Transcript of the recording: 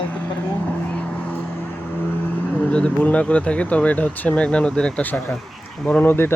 আমি যদি ভুল না করে থাকি তবে এটা হচ্ছে মেঘনা নদীর একটা শাখা, বড় নদীটা।